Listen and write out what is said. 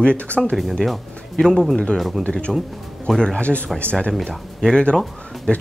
고유의 특성들이 있는데요. 이런 부분들도 여러분들이 좀 고려를 하실 수가 있어야 됩니다. 예를 들어